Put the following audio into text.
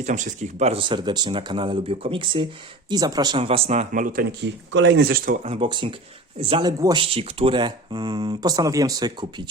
Witam wszystkich bardzo serdecznie na kanale Lubię Komiksy i zapraszam Was na maluteńki, kolejny zresztą unboxing zaległości, które postanowiłem sobie kupić.